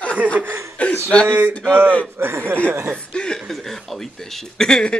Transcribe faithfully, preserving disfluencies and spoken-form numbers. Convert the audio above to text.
Straight up. I'll eat that shit.